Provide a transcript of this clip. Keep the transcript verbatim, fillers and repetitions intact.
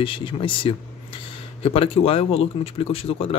Bx mais c. Repara que o a é o valor que multiplica o x ao quadrado.